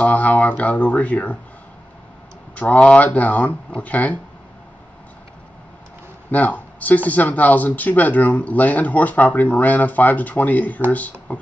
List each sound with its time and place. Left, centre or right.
0.0 s speech: centre
2.5 s speech: centre
6.3 s speech: centre